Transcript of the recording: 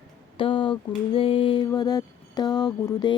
Gurudev Datta Gurudev.